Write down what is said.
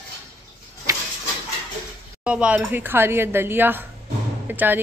तो अब आरोही खा रही है दलिया बेचारी।